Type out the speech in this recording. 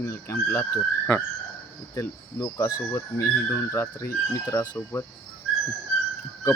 Camp Latur. इथे लोकासोबत मी हिंडून रात्री मित्रासोबत.